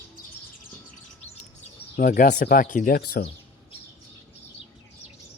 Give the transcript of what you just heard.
তোমার গাছে পাখি দেখছো?